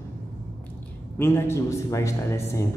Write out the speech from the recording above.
Vindo aqui, você vai estar descendo.